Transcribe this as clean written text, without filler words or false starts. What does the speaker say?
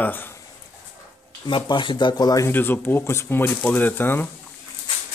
Na parte da colagem do isopor com espuma de poliuretano.